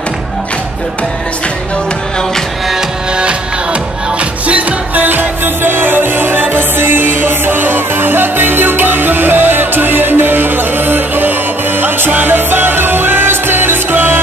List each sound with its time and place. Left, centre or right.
4.2 s music: right
5.0 s music: right